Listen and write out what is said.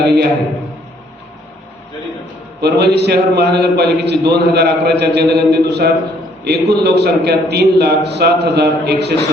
आलेली आहे. परभणी शहर महानगरपालिकेची 2011च्या जनगणनेनुसार एकूण लोकसंख्या 3,07,100.